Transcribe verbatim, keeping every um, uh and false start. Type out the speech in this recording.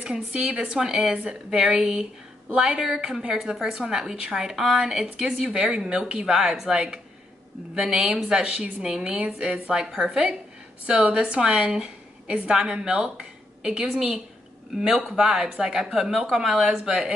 You can see this one is very lighter compared to the first one that we tried on. It gives you very milky vibes. Like the names that she's named these is like perfect. So this one is Diamond Milk. It gives me milk vibes. Like I put milk on my lips, but